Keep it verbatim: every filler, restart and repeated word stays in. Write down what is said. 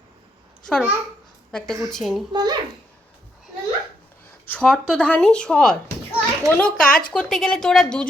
সরো, ব্যাগটা গুছিয়ে নি। সর তো ধানি, সর। কোনো কাজ করতে গেলে তোরা দুজন।